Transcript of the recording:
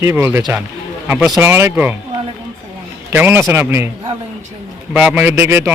কি বলতে চান। আপু আসসালামু আলাইকুম। ওয়ালাইকুম সালাম। কেমন আছেন আপনি? ভালো ইনশাল্লাহ। বা আপনাকে দেখলে তো।